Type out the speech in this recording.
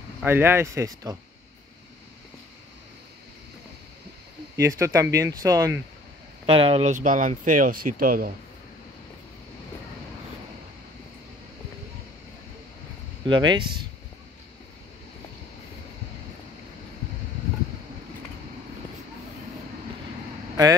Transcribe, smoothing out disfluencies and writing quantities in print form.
Allá es esto. Y esto también son para los balanceos y todo. ¿Lo ves?